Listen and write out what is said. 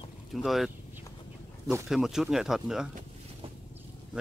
Chúng tôi đục thêm một chút nghệ thuật nữa.